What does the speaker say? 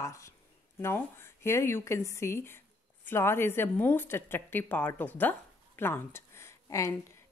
Now here you can see flower is the most attractive part of the plant, and